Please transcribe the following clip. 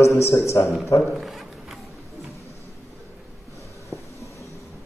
Связаны сердцами, так?